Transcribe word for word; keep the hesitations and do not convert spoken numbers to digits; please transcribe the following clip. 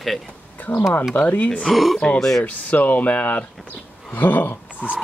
Okay. Come on, buddies. Oh, they are so mad. Oh, this is